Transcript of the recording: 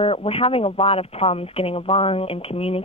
We're having a lot of problems getting along and communicating.